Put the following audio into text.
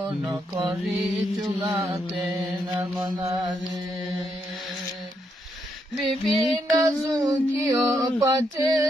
نو کوری چوڑا تین ارمان اریر۔ بی بی نازکیو پچے۔